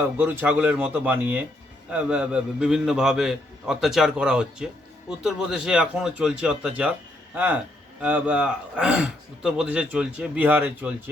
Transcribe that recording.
গরু ছাগলের মতো বানিয়ে বিভিন্নভাবে অত্যাচার করা হচ্ছে। উত্তরপ্রদেশে এখনও চলছে অত্যাচার। হ্যাঁ, উত্তরপ্রদেশে চলছে, বিহারে চলছে।